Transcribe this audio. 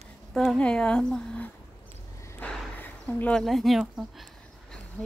Ito ngayon, ang lola nyo.